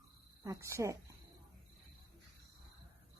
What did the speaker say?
പക്ഷേ.